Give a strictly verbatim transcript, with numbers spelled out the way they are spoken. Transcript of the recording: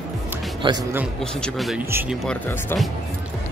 Hai să vedem, o să începem de aici, din partea asta.